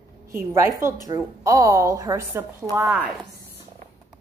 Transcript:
He rifled through all her supplies.